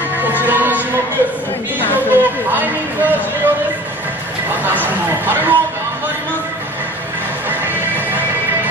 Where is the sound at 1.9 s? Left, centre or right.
Right.